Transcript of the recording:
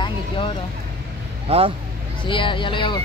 Lloro. ¿Ah? Sí, ya lo voy a buscar.